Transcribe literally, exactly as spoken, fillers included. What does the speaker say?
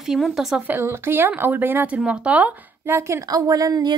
في منتصف القيم أو البيانات المعطاة، لكن أولا.